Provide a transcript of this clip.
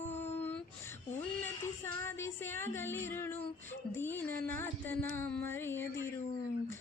ಉನ್ನತಿ ಸಾಧಿಸಿ ಹಗಲಿರುಳು ದೀನನಾಥನ ಮರೆಯದಿರು.